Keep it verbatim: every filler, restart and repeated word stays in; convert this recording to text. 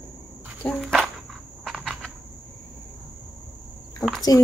짠. 왁싱.